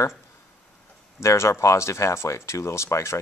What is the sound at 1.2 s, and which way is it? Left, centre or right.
A man's voice, left.